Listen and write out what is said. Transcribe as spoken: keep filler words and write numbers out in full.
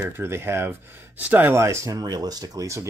Character, they have stylized him realistically, so.